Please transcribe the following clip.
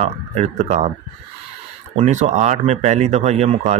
इर्तिकाब। 1908 में पहली दफ़ा यह मुकाला।